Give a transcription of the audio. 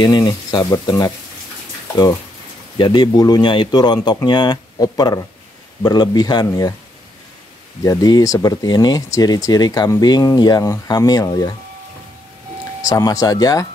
Ini nih sahabat ternak. Tuh. Jadi bulunya itu rontoknya over, berlebihan ya. Jadi seperti ini ciri-ciri kambing yang hamil ya. Sama saja.